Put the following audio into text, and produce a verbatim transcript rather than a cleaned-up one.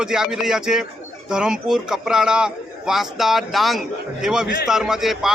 જે આવી રહ્યા છે, ધરમપુર, કપરાડા, વાંસદા, ડાંગ એવા વિસ્તારમાં જે.